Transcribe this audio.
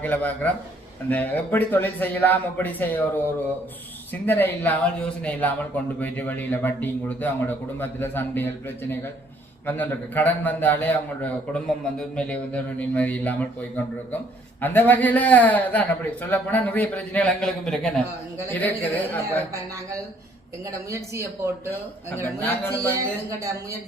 பார்க்குறோம். அந்த எப்படி தொழில் செய்யலாம், எப்படி செய்ய ஒரு ஒரு சிந்தனை இல்லாமல் யோசனை இல்லாமல் கொண்டு போயிட்டு வழியில வட்டியும் கொடுத்து அவங்களோட குடும்பத்துல சண்டைகள் பிரச்சனைகள் வந்துருக்கு. கடன் வந்தாலே அவங்களோட குடும்பம் வந்து உண்மையிலேயே வந்து ஒரு நிம்மதி இல்லாமல் போய் கொண்டிருக்கும். அந்த வகையில தான் அப்படி சொல்ல போனா நிறைய பிரச்சனைகள் எங்களுக்கும் இருக்கு, என்ன? இருக்குது. அப்ப நாங்கள் எங்களோட முயற்சியை போட்டு எங்களோட முயற்சியை எங்களோட முயற்சி.